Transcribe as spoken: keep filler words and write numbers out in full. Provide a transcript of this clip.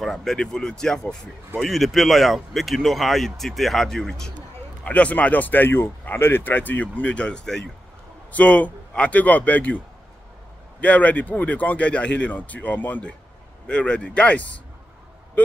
For am. Dem dey volunteer for free. But you dey pay lawyer, make you know how e take hard you reach. I just say I just tell you. I no dey threaten you, me just tell you. So I take God beg you. Get ready. People dey come get their healing on, on Monday. Be ready. Guys.